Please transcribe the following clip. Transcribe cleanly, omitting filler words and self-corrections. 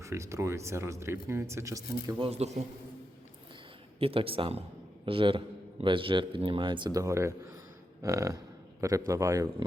Фільтруються, роздрібнюються частинки воздуху. І так само жир, весь жир піднімається догори, перепливає.